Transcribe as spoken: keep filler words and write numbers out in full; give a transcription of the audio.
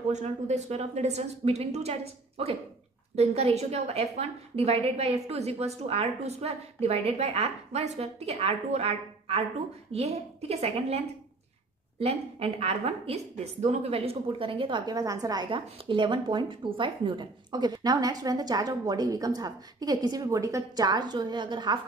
Proportional to the square of the distance between two charges. Okay, तो इनका ratio क्या होगा? F one divided by F two is equals to R two square divided by R one square. ठीक है, are to और are are to ये है, ठीक है, second length length and R one is this. दोनों के वैल्यूज को पुट करेंगे तो आपके पास आंसर आएगा eleven point two five newton. Okay, now next, when the charge of body becomes half. ठीक है, किसी भी बॉडी का चार्ज जो है अगर हाफ।